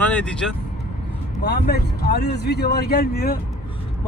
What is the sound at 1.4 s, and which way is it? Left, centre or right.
Speech, left.